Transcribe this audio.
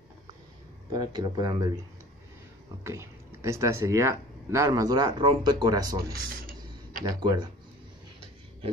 Para que lo puedan ver bien. Ok, esta sería la armadura rompecorazones. De acuerdo.